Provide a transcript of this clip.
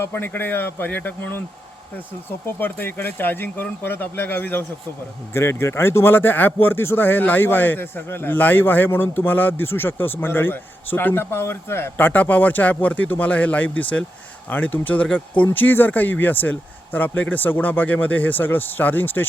आपण इकडे पर्यटक म्हणून तर सोपं पडतं, इकडे चार्जिंग करून परत आपल्या गावी जाऊ शकतो परत. Great great. आणि तुम्हाला त्या ॲपवरती सुद्धा हे लाईव्ह आहे. आहे, सगळं live. Live आहे म्हणून तुम्हाला दिसू शकतं मंडळी. So Tata पॉवरचं app. टाटा पॉवरच्या ॲपवरती तुम्हाला हे लाईव्ह दिसेल. आणि तुमच्या जर का कोणचीही जर का EV असेल तर आपल्या इकडे सगुणा बागेमध्ये हे सगळं चार्जिंग स्टेशन.